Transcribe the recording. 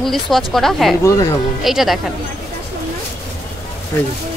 Swatch করা, হ্যাঁ। কোথায় দেখাবো? এইটা দেখান। এই যে।